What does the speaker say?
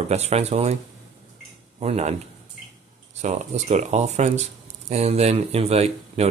Best friends only, or none. So let's go to all friends, and then invite no.